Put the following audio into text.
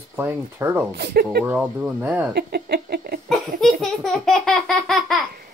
Playing turtles, but we're all doing that.